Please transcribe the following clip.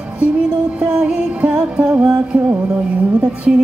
君の歌い方は今日の夕立。